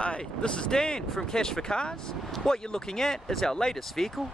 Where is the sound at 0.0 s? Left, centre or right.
Left.